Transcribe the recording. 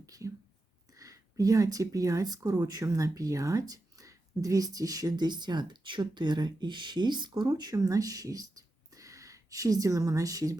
5 і 5 скорочуємо на 5, 264 і 6 скорочуємо на 6. 6 ділимо на 6.